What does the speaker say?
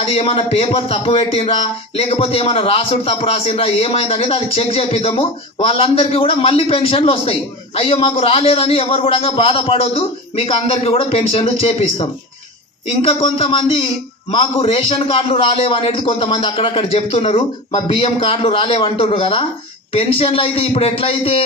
అది ఏమన్నా పేపర్ తప్పు పెట్టినరా లేకపోతే ఏమన్నా రాసుడు తప్పు రాసిండ్రా ఏమైంది అనేది అది చెక్ చేపిద్దాము. వాళ్ళందరికీ కూడా మళ్ళీ పెన్షన్లు వస్తాయి. అయ్యో మాకు రాలేదని ఎవరు కూడా బాధపడొద్దు, మీకు అందరికీ కూడా పెన్షన్లు చేపిస్తాం. ఇంకా కొంతమంది మాకు రేషన్ కార్డులు రాలేవు అనేది కొంతమంది అక్కడక్కడ చెప్తున్నారు, మా బియ్యం కార్డులు రాలేవు అంటున్నారు కదా. పెన్షన్లు అయితే ఇప్పుడు ఎట్లయితే